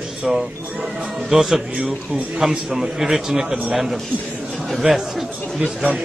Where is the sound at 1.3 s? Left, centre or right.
Centre.